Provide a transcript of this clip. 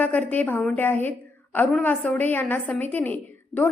करते भावंडे आहेत. अरुण वासवडे यांना समितीने 2.